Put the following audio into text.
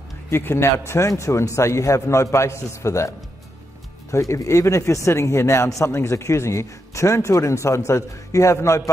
You can now turn to and say, you have no basis for that. So even if you're sitting here now and something is accusing you, turn to it inside and say, you have no